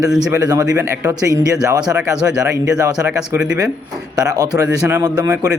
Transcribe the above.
Agency পাইলে জমা দিবেন। একটা হচ্ছে ইন্ডিয়া যাওয়া ছাড়া কাজ হয়, যারা ইন্ডিয়া যাওয়া ছাড়া কাজ করে দিবে তারা অথরাইজেশনের মাধ্যমে করে।